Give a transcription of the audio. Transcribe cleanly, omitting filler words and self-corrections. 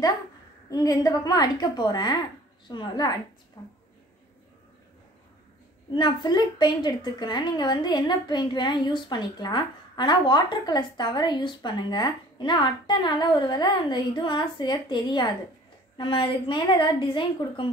தான் இங்கே இந்த பக்கமாக அடிக்க போகிறேன். ஸோ முதல்ல அடிச்சுப்பேன். நான் ஃபில்லிக் பெயிண்ட் எடுத்துக்கிறேன். நீங்கள் வந்து என்ன பெயிண்ட் வேணால் யூஸ் பண்ணிக்கலாம். ஆனால் வாட்டர் கலர்ஸ் தவிர யூஸ் பண்ணுங்கள். ஏன்னா அட்டைனால ஒரு வேளை அந்த இதுவெல்லாம் சரியாக தெரியாது. நம்ம அதுக்கு மேலே ஏதாவது டிசைன் கொடுக்கும்.